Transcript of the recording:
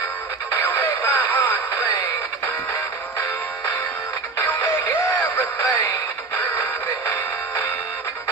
You make my heart sing. You make everything groovy.